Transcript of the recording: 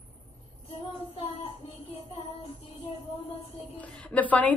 The funny